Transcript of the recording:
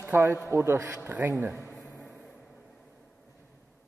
Oder Strenge.